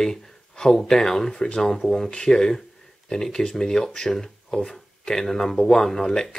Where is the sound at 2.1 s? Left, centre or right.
Left.